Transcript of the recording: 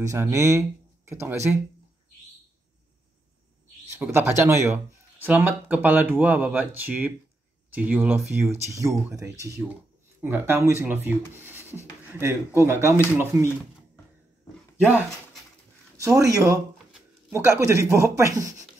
Tulisannya ketok nggak sih? Kita baca no yo. Selamat kepala dua Bapak Chip. Jihyo love you, Jihyo katanya Jihyo. Enggak kamu sing love you. Kok nggak kamu sing love me? Ya, sorry yo. Muka aku jadi bopeng.